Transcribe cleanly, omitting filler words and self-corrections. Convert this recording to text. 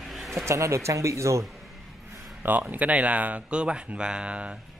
Chắc chắn là được trang bị rồi. Đó, những cái này là cơ bản và.